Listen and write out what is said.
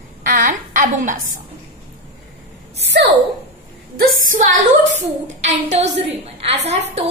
and abomasum. So, the swallowed food enters the rumen. As I have told